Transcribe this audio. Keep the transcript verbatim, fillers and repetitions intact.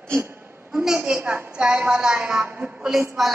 की। हमने देखा चाय वाला आया, फिर पुलिस वाला।